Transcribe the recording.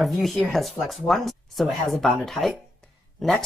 Our view here has flex 1, so it has a bounded height. Next,